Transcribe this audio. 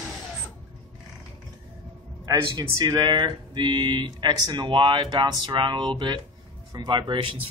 As you can see there, the X and the Y bounced around a little bit from vibrations.